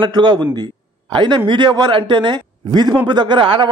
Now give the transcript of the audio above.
అన్నట్లుగా ఉంది. అయినా మీడియా వార్ అంటేనే వీధి పంపు దగ్గర.